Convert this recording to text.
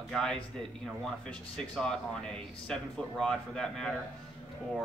Guys that, you know, want to fish a 6-aught on a 7-foot rod for that matter, or